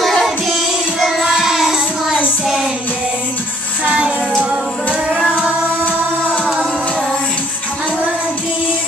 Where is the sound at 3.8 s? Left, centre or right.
Right.